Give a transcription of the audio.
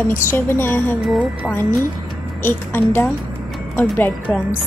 Mixture बनाया है वो, पानी, एक अंडा और ब्रेड क्रम्स।